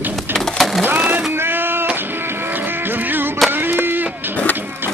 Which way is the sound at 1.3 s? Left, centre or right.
Right.